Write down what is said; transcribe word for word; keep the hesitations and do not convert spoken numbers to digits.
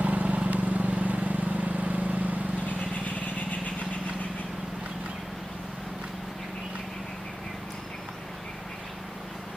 (no speech)